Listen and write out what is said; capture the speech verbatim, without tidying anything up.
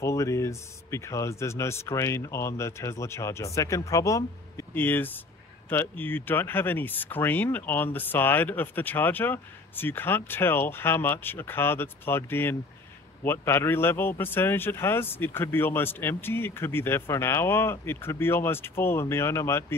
Full it is because there's no screen on the Tesla charger. Second problem is that you don't have any screen on the side of the charger, so you can't tell how much a car that's plugged in, what battery level percentage it has. It could be almost empty, it could be there for an hour, it could be almost full, and the owner might be